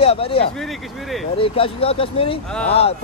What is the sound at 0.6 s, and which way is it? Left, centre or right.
Speech, centre.